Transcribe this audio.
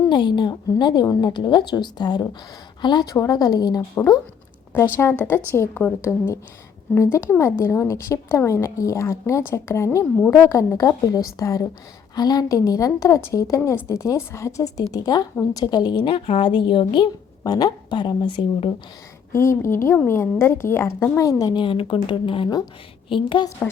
దేన్నైనా ఉన్నది ఉన్నట్లుగా చూస్తారు. అలా చూడగలిగినప్పుడు ప్రశాంతత చేకూరుతుంది. నుదుటి మధ్యలో నిక్షిప్తమైన ఈ ఆజ్ఞాచక్రాన్ని మూడో కన్నుగా పిలుస్తారు. అలాంటి నిరంతర చైతన్య స్థితిని సహజ స్థితిగా ఉంచగలిగిన ఆదియోగి మన పరమశివుడు. ఈ వీడియో మీ అందరికీ అర్థమైందని అనుకుంటున్నాను. ఇంకా.